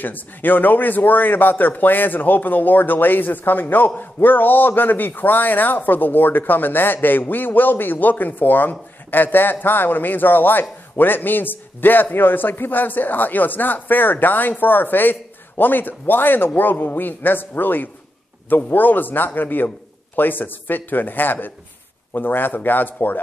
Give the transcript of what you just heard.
You know, nobody's worrying about their plans and hoping the Lord delays His coming. No, we're all going to be crying out for the Lord to come in that day. We will be looking for Him at that time when it means our life. When it means death, it's like people have said, you know, it's not fair dying for our faith. Well, I mean, why in the world would we really, the world is not going to be a place that's fit to inhabit when the wrath of God's poured out.